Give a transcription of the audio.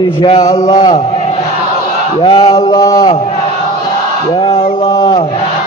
Insyaallah. Ya Allah. Ya Allah.